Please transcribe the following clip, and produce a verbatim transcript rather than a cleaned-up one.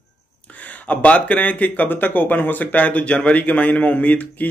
अब बात करें कि कब तक ओपन हो सकता है, तो जनवरी के महीने में उम्मीद की।